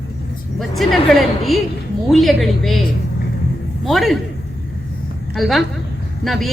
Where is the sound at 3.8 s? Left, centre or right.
Centre.